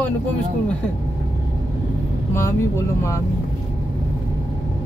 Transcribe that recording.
अनुपम school में। मामी बोलो मामी।